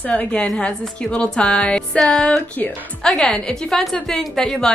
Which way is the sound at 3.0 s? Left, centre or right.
Centre.